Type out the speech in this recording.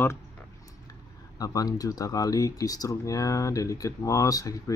8 juta kali keystroke-nya, delicate mouse,